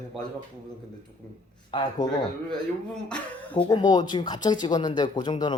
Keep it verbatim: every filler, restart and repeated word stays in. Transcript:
마지막 부분은 근데 조금 아, 그거 그래가지고 이 부분. 그거 뭐 지금 갑자기 찍었는데 그 정도는.